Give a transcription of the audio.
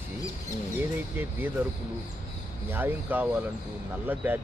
ఏదైతే బీదరుపులు న్యాయం కావాలంటూ నల్ల బ్యాడ్జ్.